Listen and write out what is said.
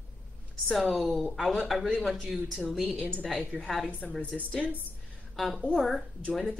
So I really want you to lean into that if you're having some resistance, or join the